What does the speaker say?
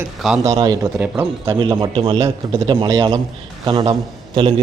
காந்தாரா என்ற திரைப்படம் தமிழில் மட்டுமல்ல, கிட்டத்தட்ட மலையாளம், கன்னடம், தெலுங்கு.